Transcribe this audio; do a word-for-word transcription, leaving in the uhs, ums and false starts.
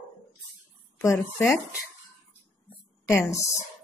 Perfect tense.